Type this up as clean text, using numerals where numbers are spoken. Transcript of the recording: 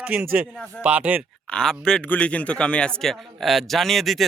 কিনছে পাটের আপডেটগুলি কিন্তু আমি আজকে জানিয়ে দিতে।